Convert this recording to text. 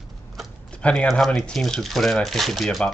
Depending on how many teams we put in, I think it'd be about